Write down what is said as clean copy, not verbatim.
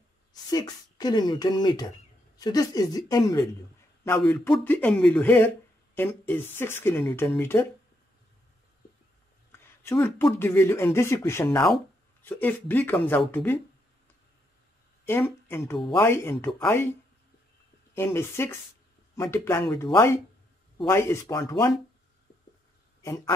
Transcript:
6 kilonewton meter. So this is the M value. Now we will put the M value here. M is 6 kilonewton meter. So we'll put the value in this equation now. So FB comes out to be M into Y into I. M is 6 multiplying with Y, Y is 0.1 and I